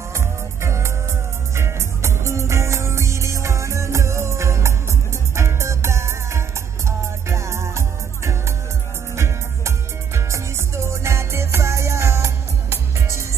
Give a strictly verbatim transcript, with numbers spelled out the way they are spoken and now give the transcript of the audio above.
Do you really wanna know about our time? Three stone at the fire.